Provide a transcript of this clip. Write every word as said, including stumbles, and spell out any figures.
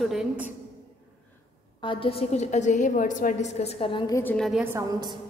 سٹوڈنٹس، اج اسیں کجھ اجیہے ورڈز بارے ڈسکس کراں گے جنہاں دیاں ساؤنڈز۔